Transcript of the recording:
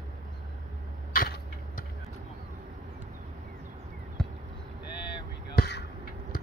There we go.